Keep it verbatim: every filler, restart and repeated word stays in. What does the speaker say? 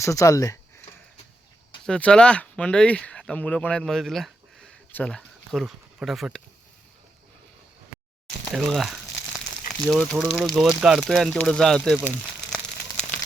असं चाललंय. तर चला मंडळी, आता मुलं पण आहेत मदतीला, चला करू फटाफट. हे बघा, जेवढं थोडं थोडं गवत काढतोय आणि तेवढं जाळतोय पण.